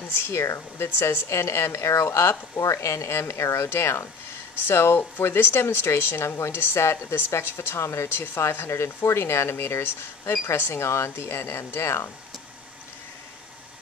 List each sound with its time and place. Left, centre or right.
0.1 s a woman's voice: left
4.6 s a woman's voice: left
7.2 s speech: left